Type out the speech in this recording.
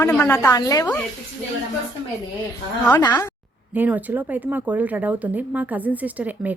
మన నాతో అనలేవు. అవునా? నేను వచ్చేలోపు అయితే మా కోడలు రెడీ అవుతుంది. మా కజిన్ సిస్టరే.